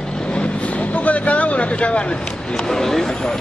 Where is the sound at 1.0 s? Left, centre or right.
Left.